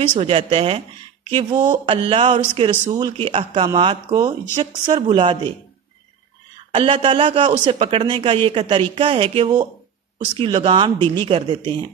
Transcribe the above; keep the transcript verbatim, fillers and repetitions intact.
हो जाता है कि वो अल्लाह और उसके रसूल के अहकामात को यकसर भुला दे। अल्लाह ताला का उसे पकड़ने का ये एक तरीका है कि वो उसकी लगाम ढीली कर देते हैं।